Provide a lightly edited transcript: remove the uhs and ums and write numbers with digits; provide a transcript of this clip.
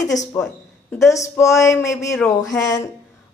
This boy may be Rohan.